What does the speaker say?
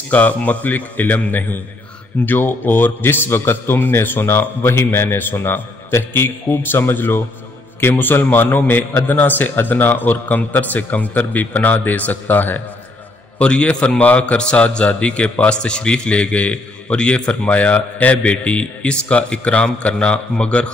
का मुतलिक इल्म नहीं। जो और जिस वक़्त तुमने सुना वही मैंने सुना। तहकीक खूब समझ लो कि मुसलमानों में अदना से अदना और कमतर से कमतर भी पनाह दे सकता है। और ये फरमा कर साहबज़ादी के पास तशरीफ़ ले गए और ये फरमाया, ए बेटी, इसका इकराम करना मगर।